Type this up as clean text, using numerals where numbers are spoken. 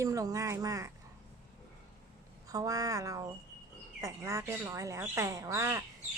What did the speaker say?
จิ้มลงง่ายมาก เพราะว่าเรา แต่งรากเรียบร้อยแล้ว แต่ว่า